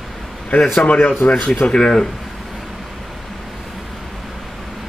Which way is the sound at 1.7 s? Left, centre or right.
Left.